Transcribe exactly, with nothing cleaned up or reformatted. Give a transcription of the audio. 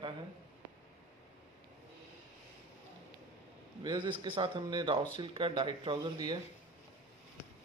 है। वेज इसके साथ हमने राव सिल्क का डाइट ट्राउज़र दिया है।